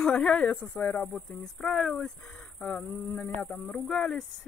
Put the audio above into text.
Говоря, я со своей работой не справилась, на меня там ругались.